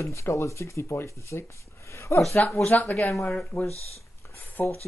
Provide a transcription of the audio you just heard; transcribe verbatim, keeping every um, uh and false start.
Scotland sixty points to six. Was that was that the game where it was forty?